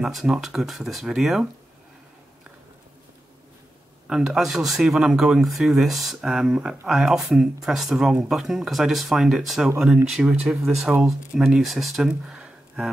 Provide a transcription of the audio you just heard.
That's not good for this video. And as you'll see when I'm going through this, I often press the wrong button because I just find it so unintuitive, this whole menu system.